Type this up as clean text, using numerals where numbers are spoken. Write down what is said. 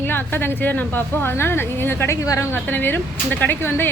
அக்கா தங்கச்சி தான் நான் பார்ப்போம். அதனால் எங்கள் கடைக்கு வரவங்க அத்தனை பேரும் இந்த கடைக்கு வந்து.